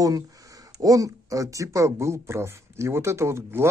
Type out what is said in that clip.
Он типа был прав. И вот это вот главное.